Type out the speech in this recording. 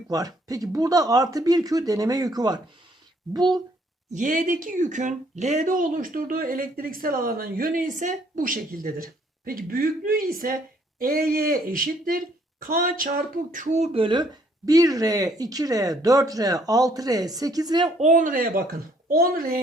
Var. Peki burada artı 1Q deneme yükü var. Bu Y'deki yükün L'de oluşturduğu elektriksel alanın yönü ise bu şekildedir. Peki büyüklüğü ise EY eşittir K çarpı Q bölü 1R, 2R, 4R, 6R, 8R, 10R bakın. 10R.